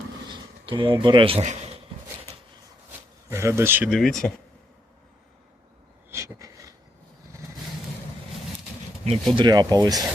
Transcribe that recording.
Тому обережно. Глядачі, дивіться, щоб не подряпались.